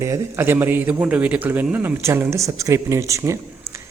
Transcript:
கிடையாது. அதே மாதிரி இது போன்ற வீடியோக்கள் வேணும்னா நம்ம சேனல் வந்து சப்ஸ்கிரைப் பண்ணி வச்சுங்க.